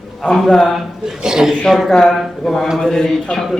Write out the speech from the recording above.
আমরা এই সরকার এবং আমাদের এই ছাত্র।